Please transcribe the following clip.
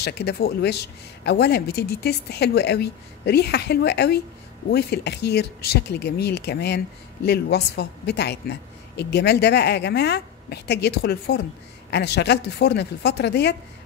كده فوق الوش. اولا بتدي taste حلو قوي، ريحه حلوة قوي، وفي الأخير شكل جميل كمان للوصفه بتاعتنا. الجمال ده بقى يا جماعة محتاج يدخل الفرن. أنا شغلت الفرن في الفترة ديت.